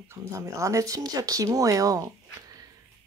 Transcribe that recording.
감사합니다. 안에 심지어 기모예요.